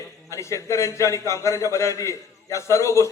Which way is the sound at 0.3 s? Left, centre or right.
Left.